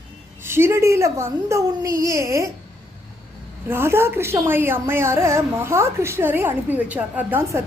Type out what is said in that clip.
ஷிரடியில் வந்த உடனேயே ராதாகிருஷ்ணமாயி அம்மையாரை மகாகிருஷ்ணரே அனுப்பி வச்சார். அதுதான்.